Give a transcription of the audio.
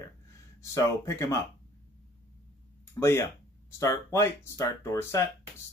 So pick him up. But yeah, start White, start Dorsett.